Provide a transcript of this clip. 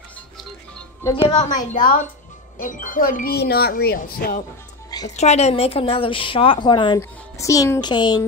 To give out my doubts, it could be not real. So let's try to make another shot. Hold on. Scene change.